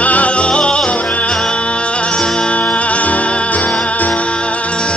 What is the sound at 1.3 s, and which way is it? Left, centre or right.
Music, centre.